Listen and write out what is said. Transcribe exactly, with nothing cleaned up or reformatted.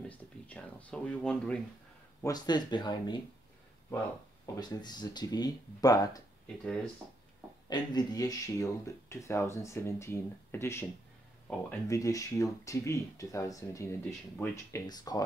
Mister P channel. So you're wondering, what's this behind me? Well, obviously this is a T V, but it is NVIDIA Shield two thousand seventeen edition, or NVIDIA Shield T V two thousand seventeen edition, which is cost.